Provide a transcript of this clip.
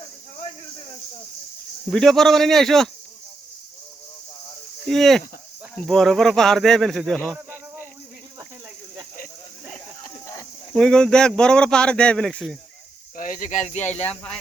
Video পরে বানিয়ে নিয়ে আইসো। ইয়ে বড় বড় পাহাড় দেয় বেনছে দেখো। ওই দেখ, বড় বড় পাহাড় দেয় বেনছে। এই যে গাড়ি দিয়ে আইলাম।